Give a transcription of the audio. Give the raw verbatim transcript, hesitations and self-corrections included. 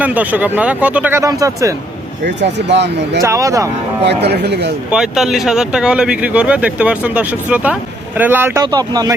দর্শক আপনারা কত টাকা দাম চাচ্ছেন? এই চাচ্ছি বাহান্ন। চাওয়া দাম? পঁয়তাল্লিশ হলে বেচবো। পঁয়তাল্লিশ হাজার টাকা হলে বিক্রি করবে। দেখতে পাচ্ছেন দর্শক শ্রোতা। আরে লালটাও তো আপনার।